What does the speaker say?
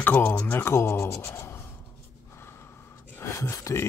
Nickel, nickel. 50.